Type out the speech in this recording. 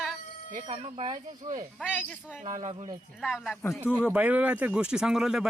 हे काम बायाचेच होय. बायाची सोय. लावला गुड्याची. लाव लागू. तू बाई बाई त्या गोष्टी सांगू राहिल्या.